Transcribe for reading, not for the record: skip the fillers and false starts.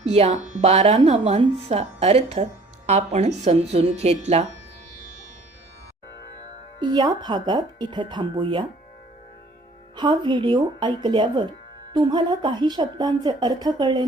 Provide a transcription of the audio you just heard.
या 12 नावांचा अर्थ आपण समजून घेतला. या भागात इथं थांबूया. हा व्हिडिओ ऐकल्यावर तुम्हाला काही शब्दांचे अर्थ कळले.